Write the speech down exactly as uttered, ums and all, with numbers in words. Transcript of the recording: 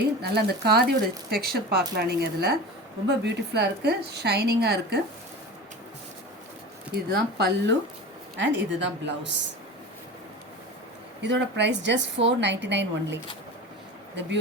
நல்லா அந்த காதியோட டெக்ஸ்சர் பார்க்கலாம் நீங்கள். இதில் ரொம்ப பியூட்டிஃபுல்லாக இருக்குது, ஷைனிங்காக இருக்குது. இதுதான் பல்லு அண்ட் இதுதான் ப்ளவுஸ். இதோட price just four ninety nine only. The.